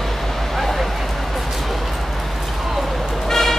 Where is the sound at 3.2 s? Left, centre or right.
Centre.